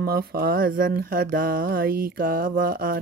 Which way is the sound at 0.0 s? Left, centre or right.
Right.